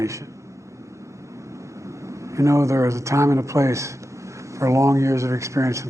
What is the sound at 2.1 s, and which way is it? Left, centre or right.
Speech, right.